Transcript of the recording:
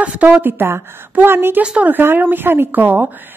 Ταυτότητα που ανήκε στον Γάλλο μηχανικό.